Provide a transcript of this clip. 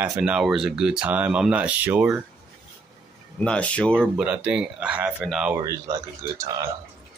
Half an hour is a good time. I'm not sure, but I think a half an hour is like a good time.